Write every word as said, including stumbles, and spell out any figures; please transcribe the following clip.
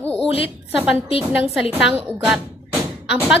Pag-uulit sa pantig ng salitang ugat. Ang pag